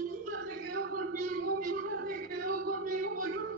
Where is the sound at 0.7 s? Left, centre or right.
Right.